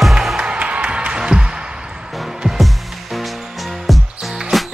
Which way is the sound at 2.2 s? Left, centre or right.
Centre.